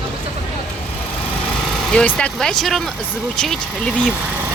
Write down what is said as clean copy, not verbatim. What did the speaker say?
І ось так вечором звучить Львів.